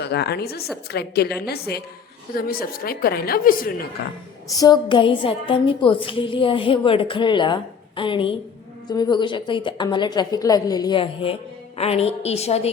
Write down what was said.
बघा आणि जर सबस्क्राईब केलं नसेल तर तुम्ही सबस्क्राईब करायला विसरू नका. सो गाईज, आत्ता मी पोचलेली आहे वडखळला आणि तुम्ही बघू शकता, इथे आम्हाला ट्रॅफिक लागलेली आहे आणि ईशा.